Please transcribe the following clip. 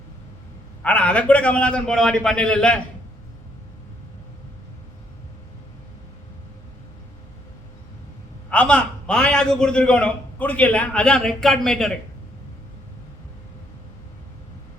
ஆனா அதை கூட கமல்ஹாசன் போன வாட்டி பண்ணல. ஆமா, மாயாவுக்கு கொடுத்துருக்கணும், கொடுக்கல. அதான் ரெக்கார்ட் மேட்டரு.